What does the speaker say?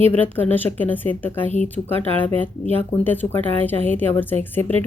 हे व्रत करणं शक्य नसेल तर काही चुका टाळाव्यात. या कोणत्या चुका टाळायच्या आहेत यावरचा एक सेपरेट.